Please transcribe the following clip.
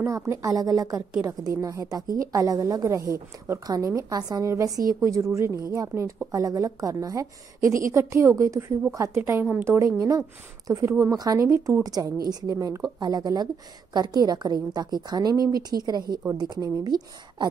ना आपने अलग अलग करके रख देना है ताकि ये अलग अलग रहे और खाने में आसानी रहे। वैसे ये कोई ज़रूरी नहीं है कि आपने इसको अलग अलग करना है, यदि इकट्ठे हो गए तो फिर वो खाते टाइम हम तोड़ेंगे ना तो फिर वो मखाने भी टूट जाएंगे, इसलिए मैं इनको अलग अलग करके रख रही हूँ ताकि खाने में भी ठीक रहे और दिखने में भी।